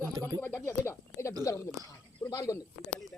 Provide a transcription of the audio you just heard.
হবে।